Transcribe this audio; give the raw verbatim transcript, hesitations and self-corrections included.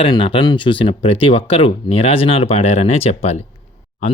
నటనను చూసిన ప్రతి ఒక్కరూ నీరాజనాలు పాడారనే చెప్పాలి.